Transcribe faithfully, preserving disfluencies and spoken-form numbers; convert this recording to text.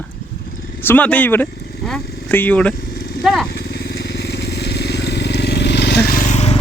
சும்மா தூக்கி விடு. ஆ? தூக்கி விடு. இந்தா.